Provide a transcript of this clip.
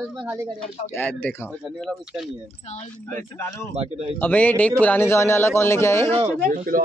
देखा। अबे ये डेक पुराने जमाने वाला कौन लेके आए?